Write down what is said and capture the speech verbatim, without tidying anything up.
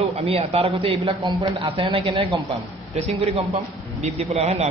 আমি তাৰ আগতে এইবিলাক কম্পনেণ্ট আছে নে নাই কেনেকৈ গম পাম? ট্ৰেচিং কৰি গম পাম, বিপ দি পেলাই, হয় নহয়?